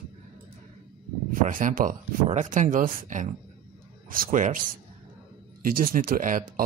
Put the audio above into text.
For example, for rectangles and squares, you just need to add